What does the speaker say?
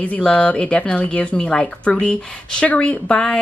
Love. It definitely gives me like fruity, sugary vibes.